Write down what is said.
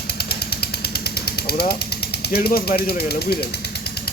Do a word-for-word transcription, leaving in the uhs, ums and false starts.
আমরা দেড় মাস বাইরে চলে গেলাম, বুঝলেন।